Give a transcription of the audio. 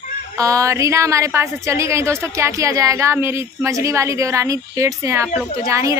और रीना हमारे पास चली गई दोस्तों, क्या किया जाएगा, मेरी मझली वाली देवरानी पेट से है, आप लोग तो जान ही।